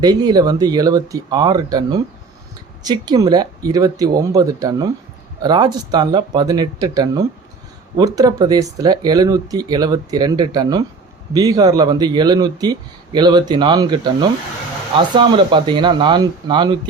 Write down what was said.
டெல்லியில் வந்து 76 டன்னும், சிக்கிமில் 29 டன்னும், ராஜஸ்தானில் 18 டன்னும், உத்தரப்பிரதேசத்தில் 772 டன்னும், பீகாரில் வந்து 774 டன்னும், அசாமில் பார்த்தீங்கன்னா 400.